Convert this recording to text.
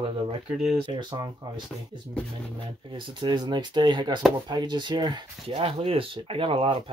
The record is. Favorite song, obviously, is Many Men. Okay, so today's the next day. I got some more packages here. Yeah, look at this shit. I got a lot of